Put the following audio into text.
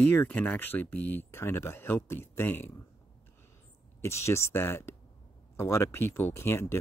Fear can actually be kind of a healthy thing. It's just that a lot of people can't